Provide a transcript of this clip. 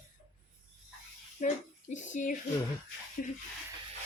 ไม่คิว